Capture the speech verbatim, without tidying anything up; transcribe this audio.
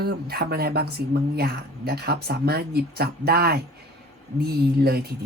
มทำอะไรบางสิ่งบางอย่างนะครับ สามารถหยิบจับได้ ดีเลยทีเดียว